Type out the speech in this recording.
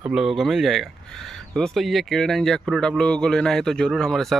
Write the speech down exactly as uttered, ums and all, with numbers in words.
आप लोगों को मिल जाएगा। तो दोस्तों ये केल नाइन जैक फ्रूट आप लोगों को लेना है तो ज़रूर हमारे साथ।